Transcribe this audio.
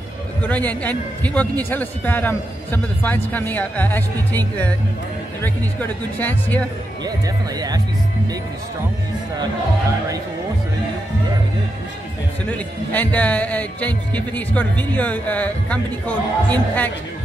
Good on you. And what can you tell us about some of the fights coming up? Ashby Tink, you reckon he's got a good chance here? Yeah, definitely. Yeah, Ashby's big and he's strong. He's ready for war, so yeah, we do. Absolutely. And James Gifford, he's got a video company called Impact.